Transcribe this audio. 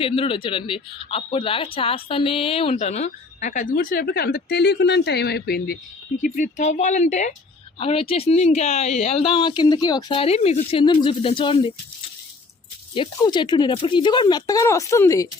చంద్రుడు వచ్చాడండి. అప్పుడు దాకా చేస్తానే ఉంటాను. నాకు అది ఊడ్చేటప్పటికి అంత తెలియకుండా టైం అయిపోయింది. ఇంక ఇప్పుడు ఇది తవ్వాలంటే అక్కడ వచ్చేసింది. ఇంకా వెళ్దామా కిందకి, ఒకసారి మీకు చంద్రుని చూపిద్దాం చూడండి. ఎక్కువ చెట్లు ఉండేటప్పటికి ఇది కూడా మెత్తగానే వస్తుంది.